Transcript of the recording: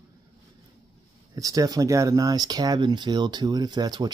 It's definitely got a nice cabin feel to it if that's what